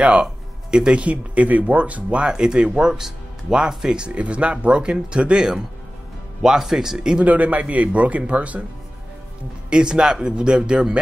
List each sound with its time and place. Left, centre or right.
0.2 s music: centre
0.9 s speech: right
2.3 s speech: right
7.2 s speech: right
9.7 s speech: right